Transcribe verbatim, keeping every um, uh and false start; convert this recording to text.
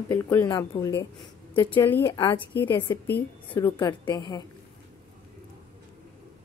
बिल्कुल ना भूलें। तो चलिए आज की रेसिपी शुरू करते हैं।